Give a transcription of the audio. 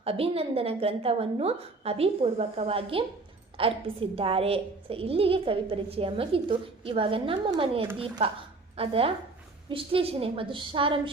ಅಭಿನಂದನ ಗ್ರಂಥವನ್ನು ಅಭಿಪೂರ್ವಕವಾಗಿ ಅರ್ಪಿಸಿದ್ದಾರೆ. ಸೊ ಇಲ್ಲಿಗೆ ಕವಿ ಪರಿಚಯ ಮುಗೀತು. ಇವಾಗ ನಮ್ಮ ಮನೆಯ ದೀಪ ಅದರ ವಿಶ್ಲೇಷಣೆ ಮತ್ತು ಸಾರಾಂಶ.